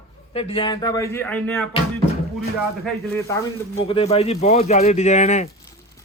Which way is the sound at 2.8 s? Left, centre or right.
Centre.